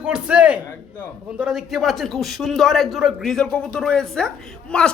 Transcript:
করছে। একদম। বন্ধুরা দেখতে পাচ্ছেন খুব সুন্দর এক জোড়া গ্রিজেল কবুতর রয়েছে।